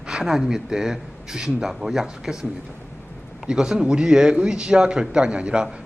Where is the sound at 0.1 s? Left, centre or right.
Centre.